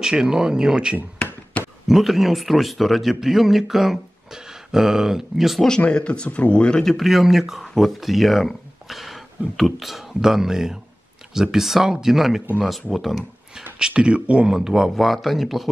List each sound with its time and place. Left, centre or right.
0.0 s speech: centre
1.9 s a man's voice: centre
5.9 s speech: left
7.0 s a man's voice: centre
13.7 s speech: right
14.5 s speech: centre
15.0 s a man's voice: centre